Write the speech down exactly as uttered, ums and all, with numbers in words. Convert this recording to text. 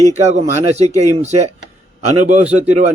ದೈಹಿಕ ಹಾಗೂ ಮಾನಸಿಕ ಹಿಂಸೆ ಅನುಭವಿಸುತ್ತಿರುವ.